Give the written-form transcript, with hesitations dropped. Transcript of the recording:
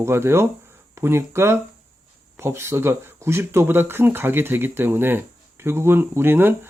뭐가 돼요? 보니까 법선, 그러니까 90도보다 큰 각이 되기 때문에 결국은 우리는